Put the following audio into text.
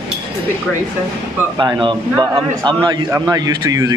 It's a bit greasy, but I know, but I'm not used to using.